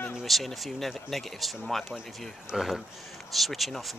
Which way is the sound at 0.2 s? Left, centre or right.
Centre.